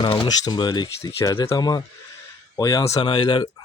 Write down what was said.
Almıştım böyle iki adet ama o yan sanayiler.